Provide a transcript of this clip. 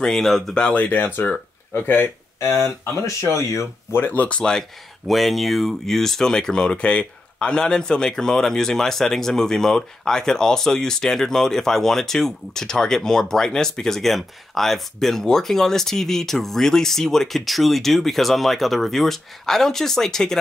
Screen of the ballet dancer, okay? And I'm gonna show you what it looks like when you use filmmaker mode, okay? I'm not in filmmaker mode, I'm using my settings in movie mode. I could also use standard mode if I wanted to target more brightness, because again, I've been working on this TV to really see what it could truly do, because unlike other reviewers, I don't just like take it